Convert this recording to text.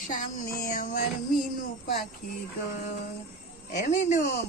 সামনে আমার মিনু পাখি গো, এ মিনু।